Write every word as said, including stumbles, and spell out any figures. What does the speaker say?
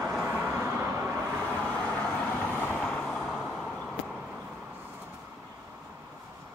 (no speech)